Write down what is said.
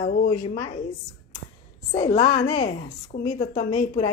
Hoje, mas sei lá, né? As comidas também por aí.